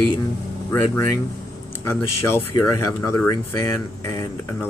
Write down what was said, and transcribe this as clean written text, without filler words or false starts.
Red Ring. On the shelf here I have another ring fan and another.